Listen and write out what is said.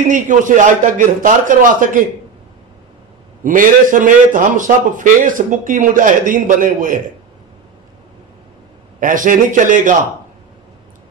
नहीं कि उसे आज तक गिरफ्तार करवा सके। मेरे समेत हम सब फेसबुकी मुजाहिदीन बने हुए हैं। ऐसे नहीं चलेगा।